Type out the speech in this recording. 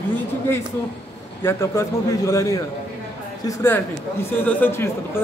Vídeo e é isso. E até o próximo vídeo, galerinha. Se inscreve e seja santista do coração.